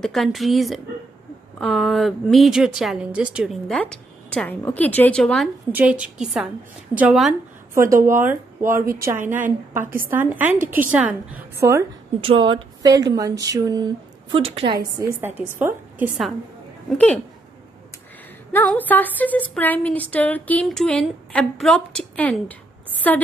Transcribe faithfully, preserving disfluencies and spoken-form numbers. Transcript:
The country's uh, major challenges during that time. Okay, Jai Jawan, Jai Kisan. Jawan for the war, war with China and Pakistan, and Kisan for drought, failed monsoon, food crisis, that is for Kisan. Okay. Now, Shastriji's prime minister came to an abrupt end. Suddenly.